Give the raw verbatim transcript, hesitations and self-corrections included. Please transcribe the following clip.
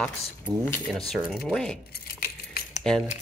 Move in a certain way. And